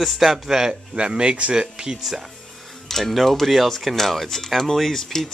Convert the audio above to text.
The step that makes it pizza that nobody else can know. It's Emilee's Pizza.